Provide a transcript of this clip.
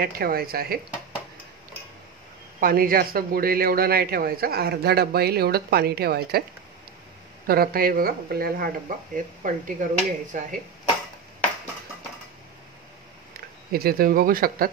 ठेवायचं आहे. पाणी जास्त बुडेल एवढं नाही ठेवायचं, अर्धा डब्बा येईल एवढंच पाणी ठेवायचं आहे. तर आता हे बघा, आपल्याला हा डब्बा एक पलटी करून घ्यायचा आहे. इथे तुम्ही बघू शकता.